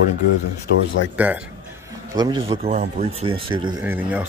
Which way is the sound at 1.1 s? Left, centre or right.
Centre.